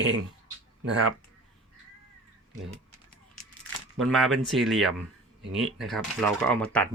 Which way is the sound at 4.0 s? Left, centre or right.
Centre.